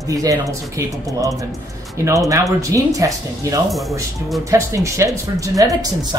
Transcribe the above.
these animals are capable of. And, you know, now we're gene testing, you know, we're testing sheds for genetics inside.